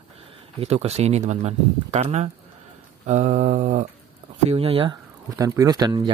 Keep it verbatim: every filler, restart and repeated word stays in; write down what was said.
Itu ke sini teman-teman. Karena eh, view-nya ya hutan pinus dan yang